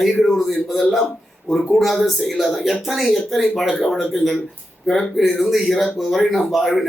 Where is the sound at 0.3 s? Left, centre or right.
Centre.